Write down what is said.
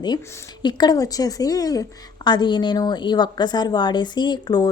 ఇక్కడ వచ్చేసి అది నేను ఈ ఒక్కసారి వాడేసి.